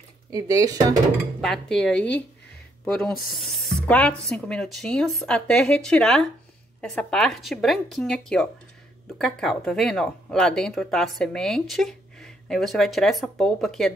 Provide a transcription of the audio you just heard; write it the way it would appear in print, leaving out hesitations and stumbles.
E deixa bater aí por uns 4, 5 minutinhos até retirar essa parte branquinha aqui, ó, do cacau, tá vendo, ó? Lá dentro tá a semente. Aí você vai tirar essa polpa que é